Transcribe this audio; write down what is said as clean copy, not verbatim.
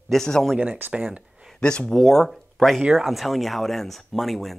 This is only going to expand. This war right here, I'm telling you how it ends. Money wins.